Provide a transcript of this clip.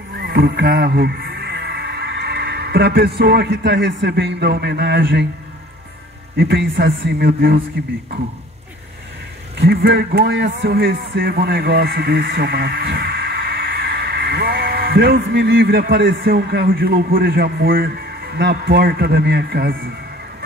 Pro carro, para a pessoa que está recebendo a homenagem e pensar assim: meu Deus, que mico, que vergonha se eu recebo um negócio desse, eu mato. Deus me livre aparecer um carro de loucura de amor na porta da minha casa.